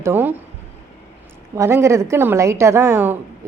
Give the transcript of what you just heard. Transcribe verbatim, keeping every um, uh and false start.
வதங்குறதுக்கு நம்ம லைட்டாக தான்.